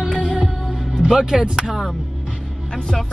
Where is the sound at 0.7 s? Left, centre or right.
Centre.